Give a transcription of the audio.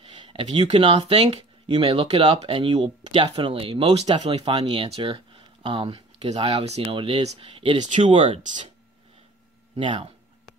If you cannot think, you may look it up and you will definitely, most definitely find the answer. Because I obviously know what it is. It is two words. Now,